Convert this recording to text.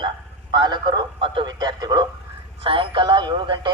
ಪಾಲಕರು ಮತ್ತು ವಿದ್ಯಾರ್ಥಿಗಳು ಸಾಯಂಕಾಲ 7 ಗಂಟೆ.